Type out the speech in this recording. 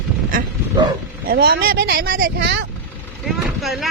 อ่ะ ไอ้บอแม่ไปไหนมาแต่เช้า นี่มันไก่